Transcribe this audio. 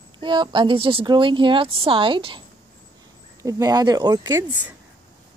Yep, and it's just growing here outside with my other orchids.